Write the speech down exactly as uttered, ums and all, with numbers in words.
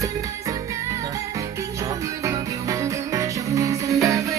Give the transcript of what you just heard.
Đó.